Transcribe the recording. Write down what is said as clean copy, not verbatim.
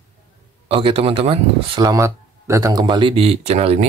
Oke teman-teman, selamat datang kembali di channel ini.